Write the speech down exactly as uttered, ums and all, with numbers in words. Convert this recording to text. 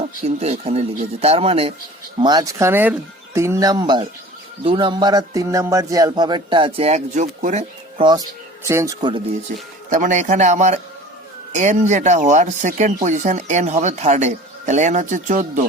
কিন্তু এখানে লিখেছে। তার মানে মাঝখানের তিন নাম্বার, দু নাম্বার আর তিন নাম্বার যে অ্যালফাবেটটা আছে, এক যোগ করে ক্রস চেঞ্জ করে দিয়েছে। তার মানে এখানে আমার এন যেটা হওয়ার second position, N হবে থার্ডে। তাহলে এন হচ্ছে চোদ্দ।